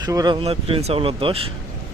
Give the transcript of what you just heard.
Shubharatna Prince Awlad 10।